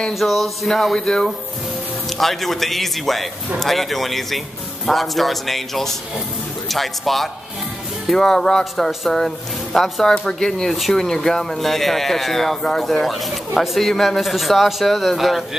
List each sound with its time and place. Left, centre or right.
0.1 s speech: centre
0.9 s speech: centre
2.0 s speech: centre
8.2 s speech: centre